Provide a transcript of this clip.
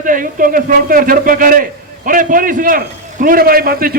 Youth Congress പ്രവർത്തകർ, ചെറുപ്പക്കാരെ കുറെ പോലീസുകാർ ക്രൂരമായി മർദ്ദിച്ചു.